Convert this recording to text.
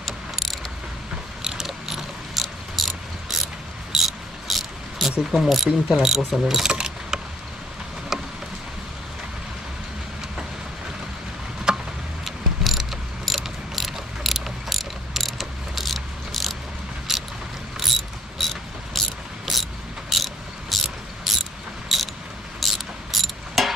Así como pinta la cosa, amigos.